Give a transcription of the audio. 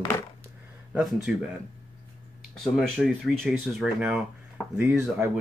Nothing too bad. So I'm going to show you three chases right now. These I would